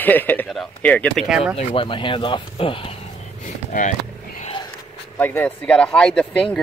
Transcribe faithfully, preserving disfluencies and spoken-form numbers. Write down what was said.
Check that out. Here, get the camera. Oh, let me wipe my hands off. Ugh. All right. Like this. You gotta hide the finger.